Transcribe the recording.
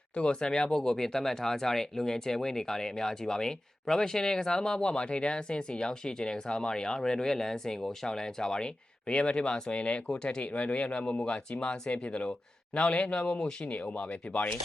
သူ့ကိုစံပြပုဂ္ဂိုလ်ဖြစ်သတ်မှတ်ထားကြတဲ့လူငယ်ကြယ်ပွင့်တွေကလည်းအများကြီးပါပဲ။ Professional ကစားသမားဘဝမှာထိပ်တန်းအဆင့်ဆီရောက်ရှိခြင်းတဲ့ကစားသမားတွေဟာရိုနယ်ဒိုရဲ့လမ်းစဉ်ကိုလျှောက်လှမ်းကြပါတယ်။ Real Madrid မှာဆိုရင်လည်းအခုထက်ထိရိုနယ်ဒိုရဲ့လွှမ်းမိုးမှုကကြီးမားဆဲဖြစ်သလိုနောက်လည်းလွှမ်းမိုးမှုရှိနေဦးမှာပဲဖြစ်ပါတယ်။